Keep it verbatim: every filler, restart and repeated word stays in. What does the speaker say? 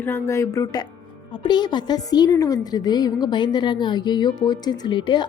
இப்ரூட்டை. அப்படியே பார்த்தா சீனுன்னு வந்துடுது. இவங்க பயந்துடுறாங்க, ஐயோ போச்சுன்னு சொல்லிட்டு.